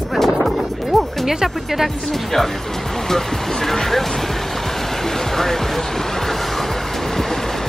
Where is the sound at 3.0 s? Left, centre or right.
Centre.